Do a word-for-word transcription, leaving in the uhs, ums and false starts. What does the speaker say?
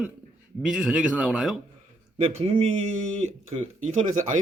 미주 전역에서 나오나요? 네, 북미 그 인터넷에.